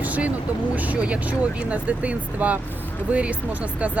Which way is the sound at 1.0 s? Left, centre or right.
Right.